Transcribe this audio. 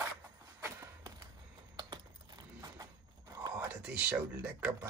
Oh, dat is zo lekker.